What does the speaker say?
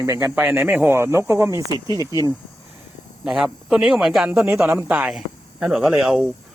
แบ่งกันไปไหนไม่ห่อนกก็มีสิทธิ์ที่จะกิน นะครับต้นนี้ก็เหมือนกันต้นนี้ตอนนั้นมันตายนั่นหนวดก็เลยเอา